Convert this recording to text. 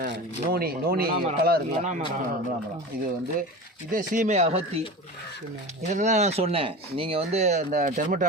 Noni பழம் இருக்குல்ல, இது வந்து இதே சீமை அகத்தி. இதெல்லாம் நான் சொன்னேன். நீங்கள் வந்து இந்த.